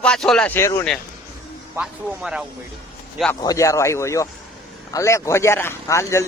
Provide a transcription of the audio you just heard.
પાછો લા શેરું ને પાછું અમારે આવવું પડ્યું. જો આ ઘોજારો આવ્યો, જો અલે ઘોજારા, હાલ જલ્દી.